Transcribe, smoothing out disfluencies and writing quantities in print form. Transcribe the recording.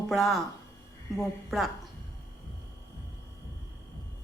भोपळा, भोपळा.